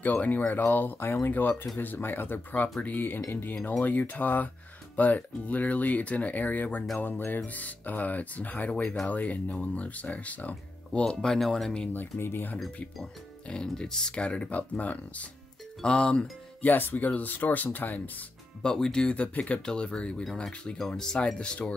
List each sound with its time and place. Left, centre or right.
0.0 s speech: left
0.5 s speech: left
3.2 s speech: left
3.8 s speech: left
7.2 s speech: left
7.4 s speech: left
11.1 s speech: centre
11.9 s speech: left
13.5 s speech: centre
15.8 s speech: centre
16.6 s speech: left
18.6 s speech: centre
20.7 s speech: centre